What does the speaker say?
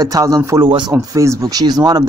Thousand followers on Facebook. She is one of the